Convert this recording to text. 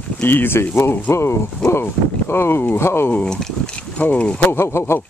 Easy. Whoa, whoa, whoa, ho, ho, ho, ho, ho, ho, ho.